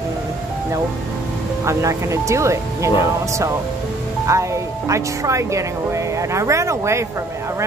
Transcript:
Nope, I'm not going to do it, you know? So I tried getting away, and I ran away from it. I ran